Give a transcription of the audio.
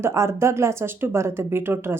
ಅರ್ಧ ಗ್ಲಾಸಷ್ಟು ಬರುತ್ತೆ ಬೀಟ್ರೂಟ್ ರಸ.